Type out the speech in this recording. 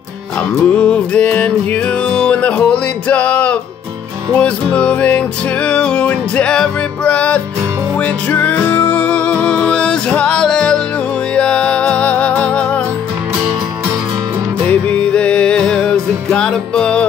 I moved in you, and the holy dove was moving too, and every breath we drew was hallelujah. Maybe there's a God above.